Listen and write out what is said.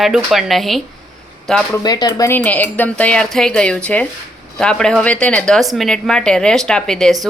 જાડું પણ નહીં. તો આપણું બેટર બનીને એકદમ તૈયાર થઈ ગયું છે. તો આપણે હવે તેને 10 મિનિટ માટે રેસ્ટ આપી દઈશું.